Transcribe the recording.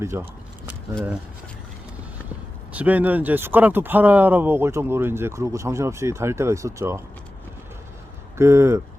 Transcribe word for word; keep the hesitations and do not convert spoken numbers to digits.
말이죠. 예. 집에 있는 이제 숟가락도 팔아 먹을 정도로 이제 그러고 정신없이 다닐 때가 있었죠. 그.